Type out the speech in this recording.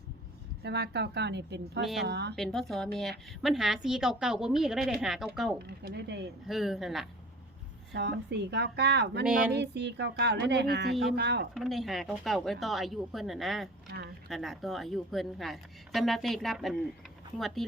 แต่ว่า99นี่เป็นพศ แม่นเป็นพศแม่มันหา499บ่มีก็เลยได้599 ก็เลยได้ เออนั่นล่ะ 2499มันบ่มี499เลยได้ มันบ่มี 599 มันได้599ไปต่ออายุเพิ่นน่ะนะ ค่ะ หั่นล่ะต่ออายุเพิ่นค่ะสำหรับเลขลับอันงวดที่